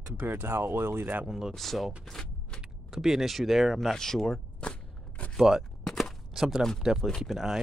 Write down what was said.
compared to how oily that one looks. So could be an issue there, I'm not sure, but something I'm definitely keeping an eye